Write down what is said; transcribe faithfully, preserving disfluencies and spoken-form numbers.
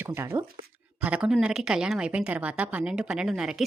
పెట్టుకుంటాడు. పదకొండున్నరకి కళ్యాణం అయిపోయిన తర్వాత పన్నెండు పన్నెండున్నరకి.